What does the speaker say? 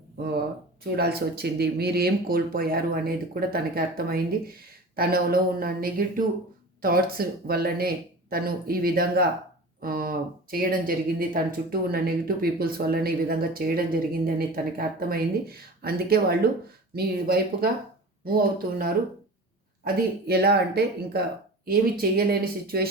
చూడాల్సి వచ్చింది, మీరు ఏం కోల్పోయారు అనేది కూడా తనకి అర్థమైంది. తనలో ఉన్న నెగిటివ్ థాట్స్ వల్లనే తను ఈ విధంగా చేయడం జరిగింది. తన చుట్టూ ఉన్న నెగిటివ్ పీపుల్స్ వల్లనే ఈ విధంగా చేయడం జరిగింది అని తనకి అర్థమైంది. అందుకే వాళ్ళు మీ వైపుగా మూవ్ అవుతున్నారు. అది ఎలా అంటే ఇంకా ఏమి చేయలేని సిచ్యువేషన్.